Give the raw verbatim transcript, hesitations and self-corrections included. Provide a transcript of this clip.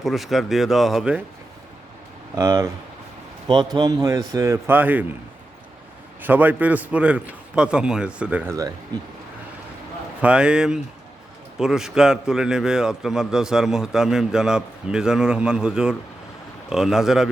পুরস্কার দিয়ে দেওয়া হবে। আর প্রথম হয়েছে ফাহিম। সবাই পিরোজপুরের প্রথম হয়েছে দেখা যায়। ফাহিম পুরস্কার তুলে নেবে অত্র মাদ্রাসার মুহতামিম জনাব মিজানুর রহমান হুজুর ও নাজেরা।